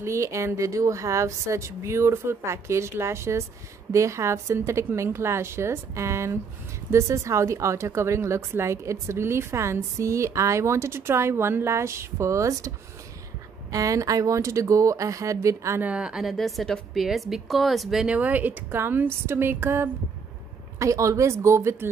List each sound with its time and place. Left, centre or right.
0.0 s a woman's voice: right
15.8 s a woman's voice: centre
18.0 s a woman's voice: centre
20.8 s a woman's voice: right